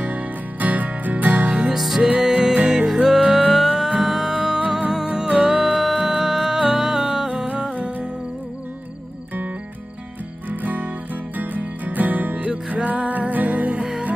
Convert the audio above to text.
You say, oh, you cry.